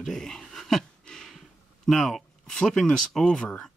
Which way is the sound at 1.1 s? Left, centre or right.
Centre.